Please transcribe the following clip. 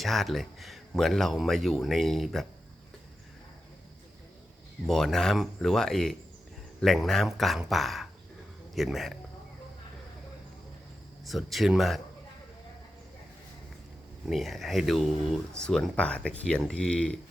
ชาติเลย เหมือนเรามาอยู่ในแบบ บ่อน้ำหรือว่าไอ้ แหล่งน้ำกลางป่า เห็นไหมฮะ สดชื่นมาก นี่ฮะให้ดูสวนป่าตะเคียนที่